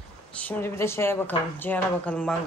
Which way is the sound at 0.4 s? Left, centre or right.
Centre.